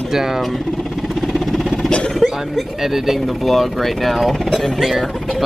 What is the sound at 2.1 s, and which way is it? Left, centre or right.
Speech, centre.